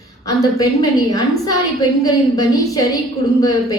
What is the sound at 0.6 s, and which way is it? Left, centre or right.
A woman's voice, centre.